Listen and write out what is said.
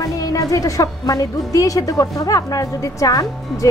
মানে এই না যে এটা সব মানে দুধ দিয়ে সেদ্ধ করতে হবে, আপনারা যদি চান যে।